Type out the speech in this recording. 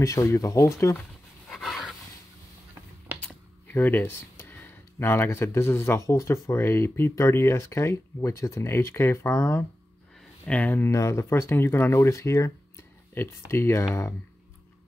Me show you the holster. Here it is. Now, like I said, this is a holster for a P30SK, which is an HK firearm. And the first thing you're gonna notice here, it's the